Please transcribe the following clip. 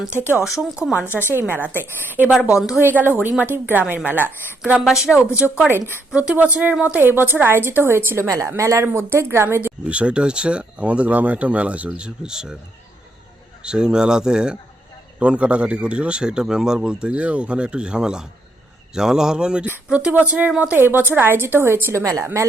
থেকে অসংখ্য মানুষ আসে এই মেলাতে। এবার বন্ধ হয়ে গেল হরিমাটি গ্রামের মেলা। গ্রামবাসীরা অভিযোগ করেন, প্রতি বছরের মতো এবছর আয়োজিত হয়েছিল মেলা। মেলার মধ্যে গ্রামে বিষয়টা হচ্ছে, আমাদের গ্রামে একটা মেলা চলছে পীর সাহেব। সেই মেলাতে টোন কাটাকাটি করেছিল, সেইটা মেম্বার বলতে গিয়ে ওখানে একটু ঝামেলা হয়। ঝামেলা হওয়ার পর মিটিং প্রতি বছরের মতো এবছর আয়োজিত হয়েছিল মেলা। মেলা।